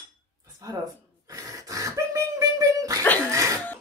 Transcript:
Was war das? Bing, bing, bing, bing.